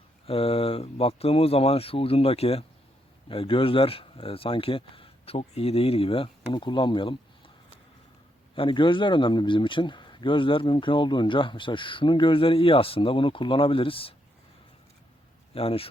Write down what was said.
Baktığımız zaman şu ucundaki gözler sanki çok iyi değil gibi. Bunu kullanmayalım. Yani gözler önemli bizim için. Gözler mümkün olduğunca, mesela şunun gözleri iyi aslında. Bunu kullanabiliriz. Yani